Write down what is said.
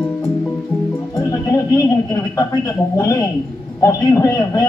Αφού και λέει τι έγινε, κύριε Διοικητά, πείτε μου, μου λέει πως ήρθε.